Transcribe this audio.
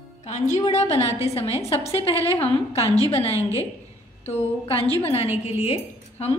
कांजी वड़ा बनाते समय सबसे पहले हम कांजी बनाएंगे। तो कांजी बनाने के लिए हम